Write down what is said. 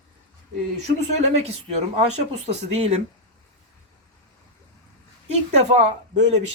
Şunu söylemek istiyorum. Ahşap ustası değilim. İlk defa böyle bir